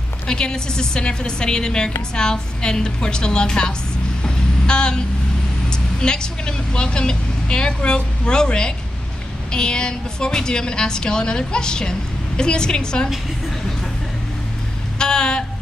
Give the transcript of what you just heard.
Again, this is the Center for the Study of the American South and the Porch of the Love House. Next, we're going to welcome Eric Rohrig. And before we do, I'm going to ask y'all another question. Isn't this getting fun?